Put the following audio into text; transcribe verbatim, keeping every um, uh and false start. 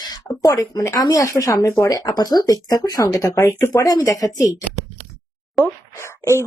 পরে, মানে আমি আসবো সামনে পরে, আপাতত দেখতে থাকো, সঙ্গে থাকো। আর একটু পরে আমি দেখাচ্ছি এইটা। এই।